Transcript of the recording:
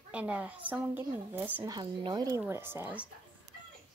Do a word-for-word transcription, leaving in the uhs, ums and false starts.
And uh, someone gave me this, and I have no idea what it says.